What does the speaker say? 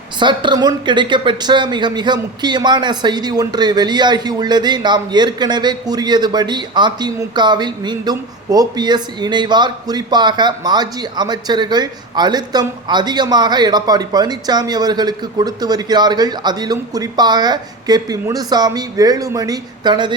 சற்று முன் கிடைக்கப்பெற்ற மிக மிக முக்கியமான செய்தி ஒன்று வெளியாகி உள்ளது. நாம் ஏற்கனவே கூறியதுபடி அதிமுகவில் மீண்டும் ஓபிஎஸ் இணைவார். குறிப்பாக மாஜி அமைச்சர்கள் அழுத்தம் அதிகமாக எடப்பாடி பழனிசாமி அவர்களுக்கு கொடுத்து வருகிறார்கள். அதிலும் குறிப்பாக KP Munusamy, Velumani தனது